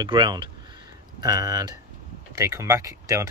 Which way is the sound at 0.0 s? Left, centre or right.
Centre.